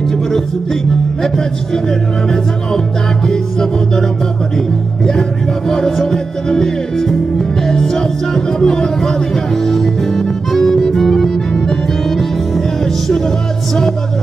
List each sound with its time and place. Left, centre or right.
1.2 s music: centre